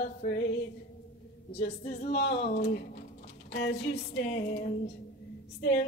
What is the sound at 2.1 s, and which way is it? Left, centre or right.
Female singing, left.